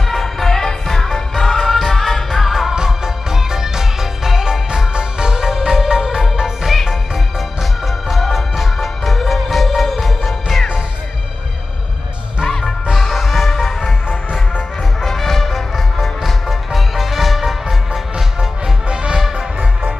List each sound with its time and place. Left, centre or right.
0.1 s music: centre
2.7 s music: centre
12.4 s music: centre
12.9 s music: centre
15.0 s music: centre
18.9 s music: right
19.1 s music: centre